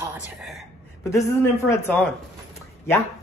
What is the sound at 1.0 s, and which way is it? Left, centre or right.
A man's voice, centre.